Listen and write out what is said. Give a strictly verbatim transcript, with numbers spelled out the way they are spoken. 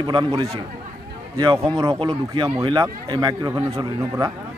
প্ৰদান কৰিছে যে অসমৰ সকলো দুখীয়া মহিলাক এই মাইক্ৰ' ফাইনেন্সৰ ঋণৰ পৰা।